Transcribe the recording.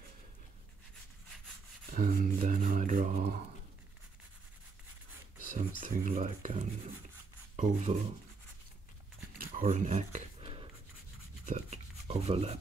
And then I draw something like an oval or an egg that overlaps.